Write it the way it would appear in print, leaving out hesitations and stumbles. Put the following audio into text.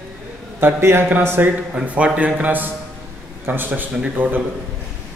30 ankanas site and 40 ankanas construction అండి total.